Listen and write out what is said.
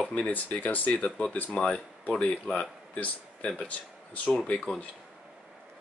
Of minutes we can see that what is my body like this temperature. And soon we continue.